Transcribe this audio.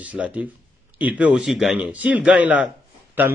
Législative, il peut aussi gagner. S'il gagne là, tant.